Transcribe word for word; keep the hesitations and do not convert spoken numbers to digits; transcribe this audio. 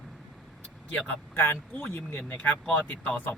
เกี่ยวกับการกู้ยืมเงินนะครับ ก็ติดต่อสอบ